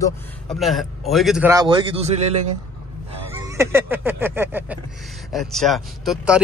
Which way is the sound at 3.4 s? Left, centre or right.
Centre.